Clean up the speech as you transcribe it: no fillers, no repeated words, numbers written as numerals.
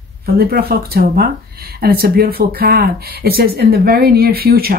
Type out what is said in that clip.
For Libra for October. And it's a beautiful card. It says, in the very near future,